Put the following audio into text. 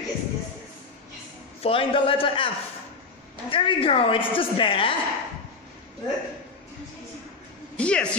Yes. Find the letter F. There we go. It's just there. Look. Yes.